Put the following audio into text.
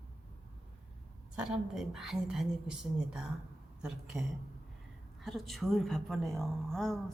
사람들이 많이 다니고 있습니다. 저렇게 하루 종일 바쁘네요. 아우.